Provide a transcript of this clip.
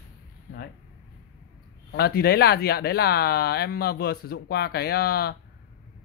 Đấy. Thì đấy là gì ạ? Đấy là em vừa sử dụng qua cái.